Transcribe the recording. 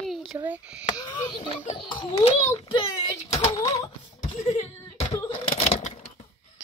Cool, bird, cool.